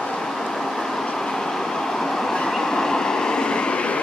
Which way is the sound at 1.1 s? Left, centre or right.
Centre.